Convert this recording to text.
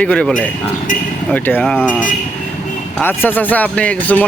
করে বলে ওইটা। আচ্ছা চাচা, আপনি কিছু।